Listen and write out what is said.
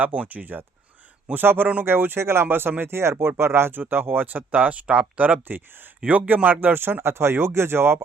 પહોંચી જાત. મુસાફરોનું કહેવું છે કે લાંબા સમયથી એરપોર્ટ પર રાહ જોતા હોવા છતાં સ્ટાફ તરફથી યોગ્ય માર્ગદર્શન અથવા યોગ્ય જવાબ.